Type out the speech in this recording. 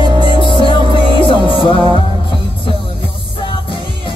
Them selfies on fire. Keep telling yourself.